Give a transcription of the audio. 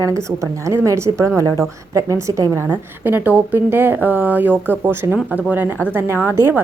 ആണെങ്കിൽ സൂപ്പർ. ഞാനിത് മേടിച്ചത് ഇപ്പോഴൊന്നും അല്ല കേട്ടോ, പ്രഗ്നൻസി ടൈമിലാണ്. പിന്നെ ടോപ്പിന്റെ യോക്ക് പോർഷനും അതുപോലെ തന്നെ അത് തന്നെ അതേ.